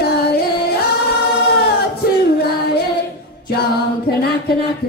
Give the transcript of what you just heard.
John Kanaka.